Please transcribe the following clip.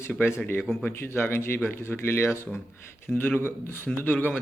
शिपाईसाठी एकूण 25 जागांची भरती सुटलेली असून सिंधुदुर्गमध्ये.